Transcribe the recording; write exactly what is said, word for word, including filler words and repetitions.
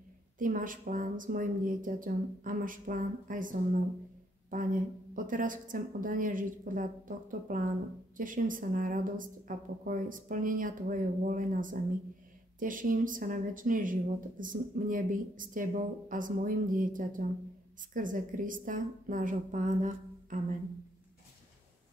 Ty máš plán s mojim dieťaťom a máš plán aj so mnou. Pane, odteraz chcem oddane žiť podľa tohto plánu. Teším sa na radosť a pokoj splnenia Tvojej vôle na zemi. Teším sa na večný život v nebi s Tebou a s mojim dieťaťom. Skrze Krista, nášho Pána. Amen.